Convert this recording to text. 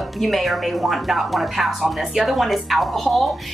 You may or may not want to pass on this. The other one is alcohol.